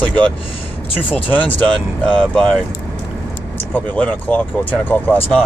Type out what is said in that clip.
Got two full turns done by probably 11 o'clock or 10 o'clock last night.